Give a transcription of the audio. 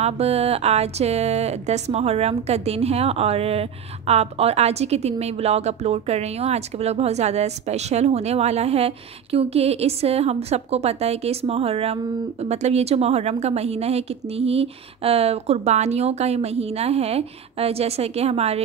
अब आज 10 मुहर्रम का दिन है और आज ही के दिन में व्लॉग अपलोड कर रही हूँ। आज का व्लॉग बहुत ज़्यादा स्पेशल होने वाला है क्योंकि इस हम सबको पता है कि इस मुहर्रम मतलब ये जो मुहर्रम का महीना है कितनी ही कुर्बानियों का ये महीना है। जैसा कि हमारे।